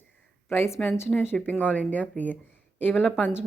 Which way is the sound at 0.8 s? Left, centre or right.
Centre.